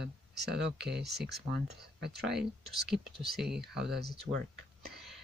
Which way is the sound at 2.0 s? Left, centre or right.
Right.